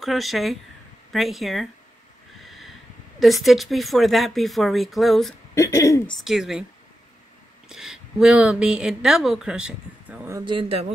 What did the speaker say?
Crochet right here. The stitch before that, before we close, excuse me, will be a double crochet. So we'll do double.